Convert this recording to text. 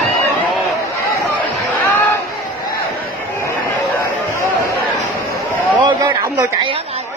Ôi, cơ động rồi chạy hết rồi.